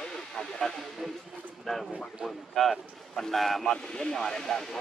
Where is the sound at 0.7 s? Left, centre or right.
Centre.